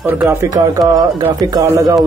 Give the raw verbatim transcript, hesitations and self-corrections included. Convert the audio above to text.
और graphic card का graphic card लगा हुआ।